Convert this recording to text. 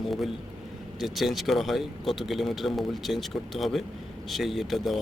Mobil যে change করা হয়, কত কিলোমিটারে মোবিল চেঞ্জ করতে হবে সেই এটা দেওয়া।